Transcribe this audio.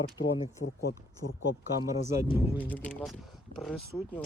Парктроник, фуркоп, камера заднього вигляду у нас присутня.